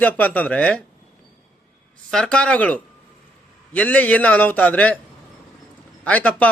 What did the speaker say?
ಅಂತಂದರೆ ಸರ್ಕಾರಗಳು ಎಲ್ಲೇ ಏನು ಅನಾಹುತ ಆದರೆ ಆಯ್ತಪ್ಪ.